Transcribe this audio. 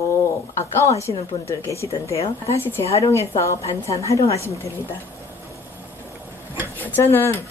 아까워하시는 분들 계시던데요. 다시 재활용해서 반찬 활용하시면 됩니다. 저는